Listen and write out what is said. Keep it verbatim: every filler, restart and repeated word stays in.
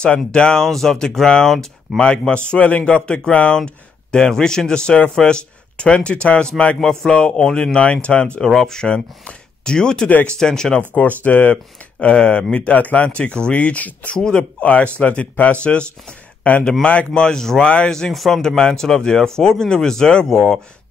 And downs of the ground, magma swelling up the ground, then reaching the surface, twenty times magma flow, only nine times eruption. Due to the extension, of course, the uh, mid-Atlantic ridge through the Iceland it passes, and the magma is rising from the mantle of the earth, forming the reservoir.